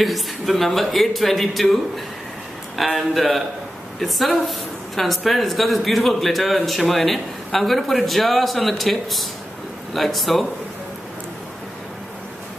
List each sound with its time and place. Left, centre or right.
0.0 s speech: centre